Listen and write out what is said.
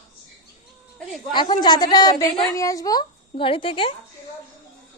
এখন জাতাটা বের করে নিয়ে আসবো ঘরে থেকে।